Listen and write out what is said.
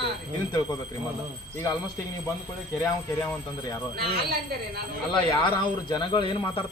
ಇದನ್ನ ತಿಳ್ಕೊಬೇಕ್ರಿ ಮೊದಲು. ಈಗ ಆಲ್ಮೋಸ್ಟ್ ಈಗ ನೀವು ಬಂದ ಕೂಡ ಕೆರೆ ಅವ ಕೆರೆ ಅವ ಅಂತಂದ್ರೆ ಯಾರೋ ಅಲ್ಲ, ಯಾರ ಅವ್ರ ಜನಗಳು ಏನ್ ಮಾತಾಡ್ತಾರೆ.